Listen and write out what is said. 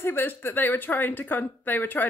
That they were trying to